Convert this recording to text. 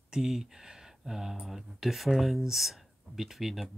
The difference between a